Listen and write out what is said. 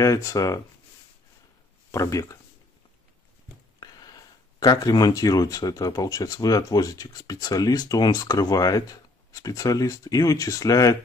Пробег. Как ремонтируется это? Получается, вы отвозите к специалисту, он вскрывает, специалист, и вычисляет.